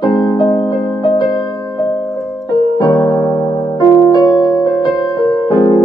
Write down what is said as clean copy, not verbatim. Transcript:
(no speech)